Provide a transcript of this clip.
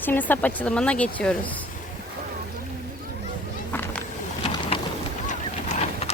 Şimdi sap açılımına geçiyoruz.